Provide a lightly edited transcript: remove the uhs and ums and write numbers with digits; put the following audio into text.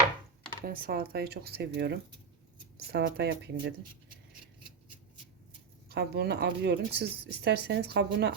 Ben salatayı çok seviyorum. Salata yapayım dedim. Kabuğunu alıyorum. Siz isterseniz kabuğunu